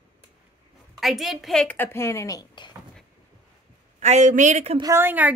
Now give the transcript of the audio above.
I did pick a pen and ink. I made a compelling